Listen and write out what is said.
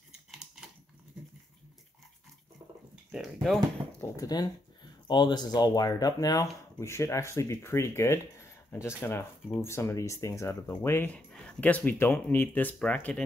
There we go, bolted in. All this is all wired up now. We should actually be pretty good. I'm just gonna move some of these things out of the way. I guess we don't need this bracket.